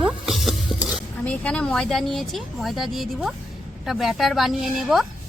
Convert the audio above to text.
আমি এখানে ময়দা নিয়েছি, ময়দা দিয়ে দিব। একটা ব্যাটার বানিয়ে নেব।